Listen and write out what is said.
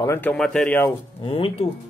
Falando que é um material muito